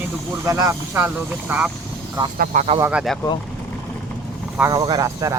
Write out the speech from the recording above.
দুপুরবেলা বিশাল রোদের তাপ, রাস্তা ফাঁকা ফাঁকা, দেখো ফাঁকা ফাঁকা রাস্তা।